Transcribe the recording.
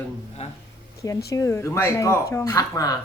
เขียนชื่อ หรือไม่ก็ ในช่อง ทักมา